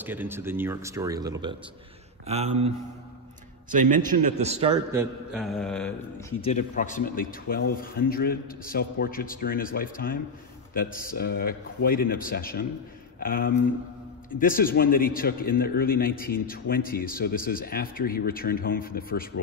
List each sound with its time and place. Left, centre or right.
0.0 s a man's voice: centre
3.9 s a man's voice: right
5.3 s speech: centre
6.4 s a man's voice: left